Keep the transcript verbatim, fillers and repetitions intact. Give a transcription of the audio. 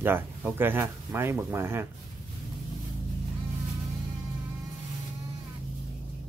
Rồi ok ha, máy mượt mà ha.